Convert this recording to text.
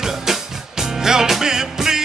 Help me, please.